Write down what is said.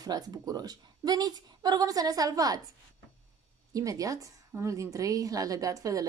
Frați bucuroși. Veniți, vă rugăm să ne salvați! Imediat, unul dintre ei l-a legat pe